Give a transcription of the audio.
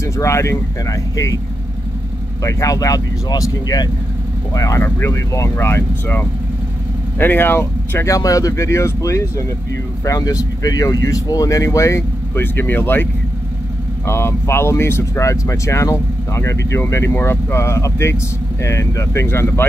Riding, and I hate like how loud the exhaust can get on a really long ride. So anyhow, check out my other videos, please. And if you found this video useful in any way, please give me a like. Follow me, subscribe to my channel. I'm going to be doing many more updates and things on the bike.